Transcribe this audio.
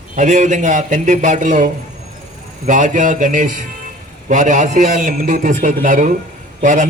అదేవిధంగా తండ్రి బాటలో రాజా గణేష్ వారి ఆశయాల్ని ముందుకు తీసుకెళ్తున్నారు. వారు.